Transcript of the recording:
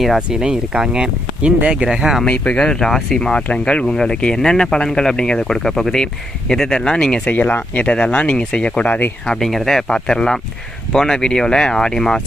ராசியிலையும் இருக்காங்க. இந்த கிரக அமைப்புகள், ராசி மாற்றங்கள் உங்களுக்கு என்னென்ன பலன்கள் அப்படிங்கிறத கொடுக்க போகுது, எதெல்லாம் நீங்கள் செய்யலாம், எதெல்லாம் நீங்கள் செய்யக்கூடாது அப்படிங்கிறத பார்த்துடலாம். போன வீடியோவில் ஆடி மாதம்.